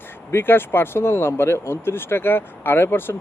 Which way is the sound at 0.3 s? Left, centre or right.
Left.